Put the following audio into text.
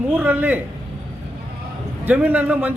3ರಲ್ಲಿ ಜಮೀನನ್ನು ಮಂಜೂರು.